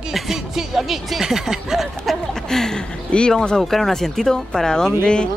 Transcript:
Sí, sí, aquí, sí. Y vamos a buscar un asientito para donde.